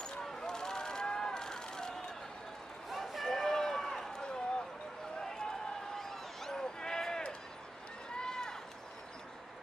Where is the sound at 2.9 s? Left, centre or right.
Centre.